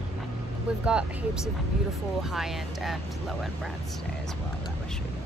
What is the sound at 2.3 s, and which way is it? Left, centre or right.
Speech, centre.